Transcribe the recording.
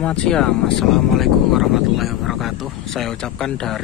Selamat siang, assalamualaikum warahmatullahi wabarakatuh. Saya ucapkan dari